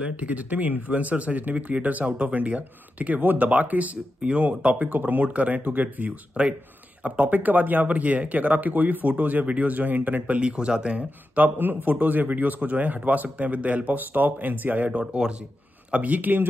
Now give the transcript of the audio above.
ठीक है, जितने भी इन्फ्लुएंसर्स हैं, जितने भी क्रिएटर्स हैं आउट ऑफ इंडिया, ठीक है, वो दबा के इस टॉपिक को प्रमोट कर रहे हैं to get views, right. अब टॉपिक का बात यहाँ पर यह है कि अगर आपके कोई भी फोटोज या वीडियोस जो है इंटरनेट पर लीक हो जाते हैं तो आप उन फोटोज या वीडियोस को जो है हटवा सकते हैं with the help of stopncii.org। अब ये क्लेम।